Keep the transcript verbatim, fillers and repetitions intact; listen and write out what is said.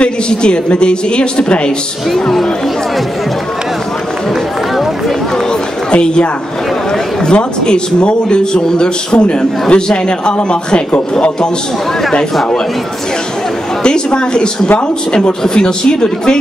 Gefeliciteerd met deze eerste prijs. En ja, wat is mode zonder schoenen? We zijn er allemaal gek op, althans wij vrouwen. Deze wagen is gebouwd en wordt gefinancierd door de kweek.